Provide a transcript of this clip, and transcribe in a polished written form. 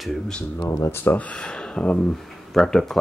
Tubes and all that stuff. Wrapped up.